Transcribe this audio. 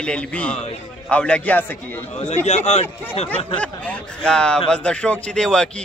LLB. او لګیا څه کې؟ او لګیا آرټ. بس د شوق چې دی واقعي.